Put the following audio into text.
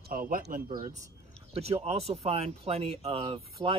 wetland birds, but you'll also find plenty of fly